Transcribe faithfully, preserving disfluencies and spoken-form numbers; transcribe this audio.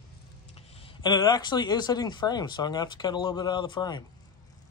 And it actually is hitting the frame, so I'm gonna have to cut a little bit out of the frame.